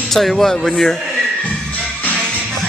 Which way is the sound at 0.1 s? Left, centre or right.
Centre.